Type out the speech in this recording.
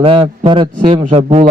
Але перед цим вже була.